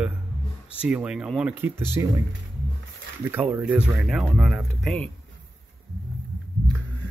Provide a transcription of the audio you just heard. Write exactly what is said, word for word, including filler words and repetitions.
Ceiling. I want to keep the ceiling the color it is right now and not have to paint.